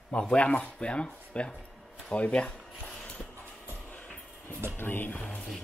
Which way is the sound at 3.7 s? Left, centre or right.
Left.